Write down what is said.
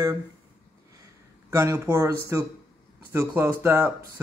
Goniopora is still closed up,